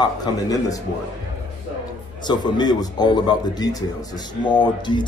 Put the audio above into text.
Coming in the sport. So for me, it was all about the details, the small details.